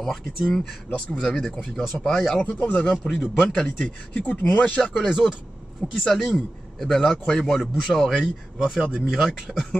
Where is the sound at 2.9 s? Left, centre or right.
Centre.